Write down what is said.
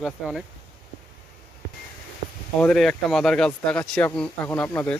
আছে অনেক। আমাদের এই একটা মাদার গাছ দেখাচ্ছি এখন আপনাদের।